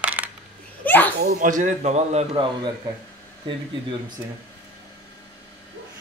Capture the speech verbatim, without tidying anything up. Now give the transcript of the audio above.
Yes! Oğlum acele etme vallahi, bravo Berkay. Tebrik ediyorum seni.